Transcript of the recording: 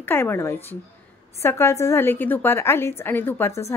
काय बनवायची. सकाळचं झाले की दुपार आलीच आणि दुपारचं झालं.